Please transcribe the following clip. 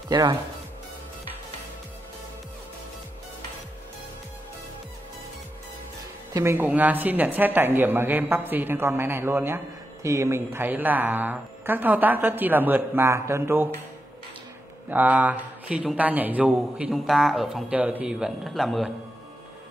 Chết rồi. Thì mình cũng xin nhận xét trải nghiệm mà game PUBG trên con máy này luôn nhé. Thì mình thấy là các thao tác rất chi là mượt mà trơn tru. Khi chúng ta nhảy dù, khi chúng ta ở phòng chờ thì vẫn rất là mượt.